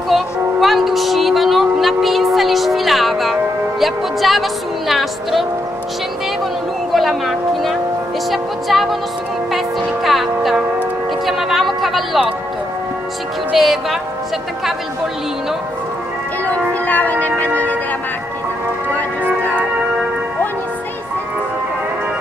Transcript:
Quando uscivano, una pinza li sfilava, li appoggiava su un nastro, scendevano lungo la macchina e si appoggiavano su un pezzo di carta che chiamavamo cavallotto. Si chiudeva, si attaccava il bollino e lo infilava nelle maniglie della macchina, lo aggiustava. Ogni 6-7 secondi.